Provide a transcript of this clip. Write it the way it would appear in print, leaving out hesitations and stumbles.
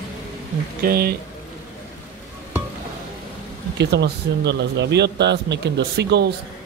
Ok. Aquí estamos haciendo las gaviotas, making the seagulls.